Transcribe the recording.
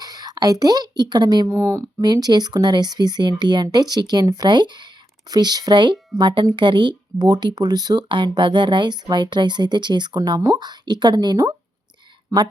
అయితే ఇక్కడ మేము చేసుకున్న రెసిపీస్ ఏంటి అంటే chicken fry, fish fry, mutton curry, బోటి పులుసు and bagara rice, white rice అయితే చేసుకున్నాము. ఇక్కడ నేను మటన్.